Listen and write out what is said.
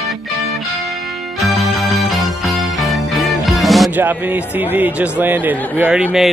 I'm on Japanese TV, just landed. We already made